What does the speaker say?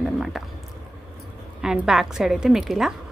అనమాట. And back side అయితే మీకు ఇలా.